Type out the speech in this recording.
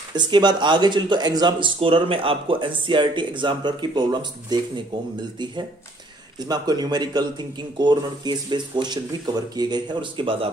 इसके बाद आगे चले तो एग्जाम स्कोरर में आपको एनसीईआरटी एग्जाम्पलर की प्रॉब्लम्स देखने को मिलती है, जिसमें आपको numerical thinking corner case based question भी कवर किए गए हैं। और इसके बाद।